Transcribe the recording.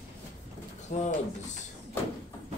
Clubs.